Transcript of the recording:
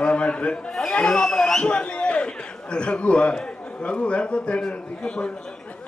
Matter. ரகுவா? Raghu வேற ஏதோ தேடுறதுக்கு.